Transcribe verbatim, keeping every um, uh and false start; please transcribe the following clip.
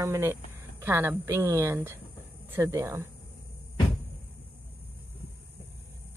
Permanent kind of bend to them.